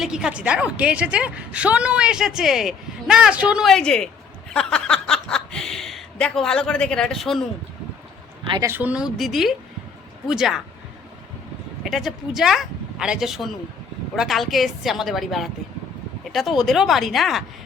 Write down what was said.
কি খাচ্ছি দাঁড়ো, কে এসেছে? সোনু এসেছে। না সোনু এই যে দেখো ভালো করে দেখে নাও, এটা সোনু, আর এটা সোনুর দিদি পূজা। এটা হচ্ছে পূজা আর এটা হচ্ছে সোনু। ওরা কালকে এসছে আমাদের বাড়ি বেড়াতে। এটা তো ওদেরও বাড়ি না।